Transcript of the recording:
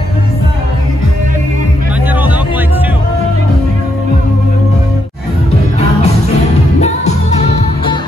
I did all the uplights too.